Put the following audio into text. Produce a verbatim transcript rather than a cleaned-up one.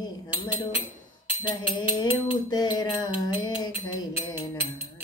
हमरो रहे उतराए घैले ना।